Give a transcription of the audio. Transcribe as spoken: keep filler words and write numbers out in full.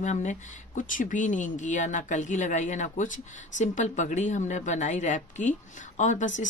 हमने कुछ भी नहीं किया, ना कलगी लगाई है ना कुछ, सिंपल पगड़ी हमने बनाई रैप की और बस।